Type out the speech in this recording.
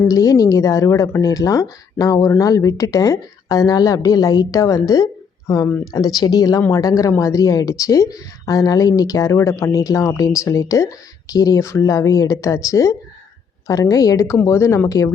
நீங்கள் இதை அறுவடை பண்ணிடலாம். நான் ஒரு நாள் விட்டுட்டேன், அதனால் அப்படியே லைட்டாக வந்து அந்த செடியெல்லாம் மடங்குற மாதிரி ஆயிடுச்சு. அதனால் இன்றைக்கி அறுவடை பண்ணிடலாம் அப்படின்னு சொல்லிட்டு கீரையை ஃபுல்லாகவே எடுத்தாச்சு. பாருங்கள், எடுக்கும்போது நமக்கு எவ்வளோ